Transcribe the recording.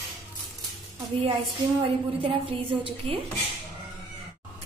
अभी ये आइसक्रीम हमारी पूरी तरह फ्रीज हो चुकी है।